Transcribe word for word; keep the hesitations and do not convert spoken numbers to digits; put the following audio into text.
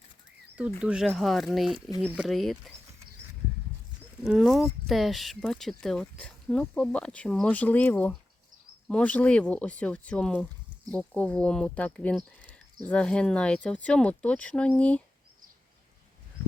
Тут дуже гарний гібрид. Ну, теж, бачите, от, ну, побачимо, можливо, можливо, ось в цьому боковому так він загинається. В цьому точно ні.